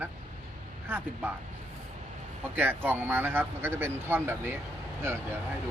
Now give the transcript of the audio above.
50 บาท พอแกะกล่องออกมานะครับ มันก็จะเป็นท่อนแบบนี้ เดี๋ยวให้ดู